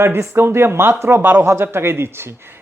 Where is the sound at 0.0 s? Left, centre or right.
Right.